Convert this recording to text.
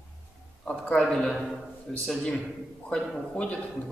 От кабеля, то есть один уходит,